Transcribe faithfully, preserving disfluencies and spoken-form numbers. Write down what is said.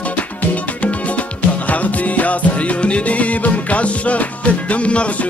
ظهرتي يا صهيوني ديب مكشر تدمر.